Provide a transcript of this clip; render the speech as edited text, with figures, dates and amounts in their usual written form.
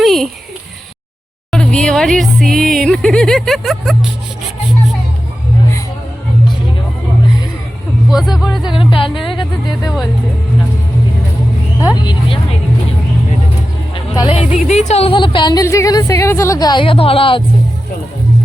বিয়ে বাড়ির সিন। বসে পড়েছে ওখানে, প্যান্ডেলের কাছে যেতে বলছে। হ্যাঁ, তাহলে এই দিক দিয়েই চলো, তাহলে প্যান্ডেল যেখানে সেখানে চলো, জায়গা ধরা আছে।